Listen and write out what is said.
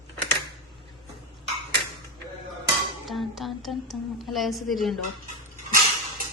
Lace തിരിയുണ്ടോ?